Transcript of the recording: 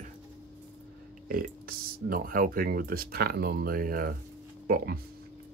It's not helping with this pattern on the bottom.